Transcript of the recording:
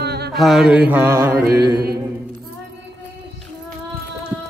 Hare Hare.